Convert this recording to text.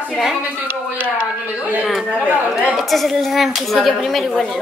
Este es el slime que hice yo primero y huele.